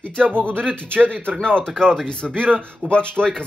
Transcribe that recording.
И тя благодари ти, че да и тръгнала такава да ги събира, обаче той каза.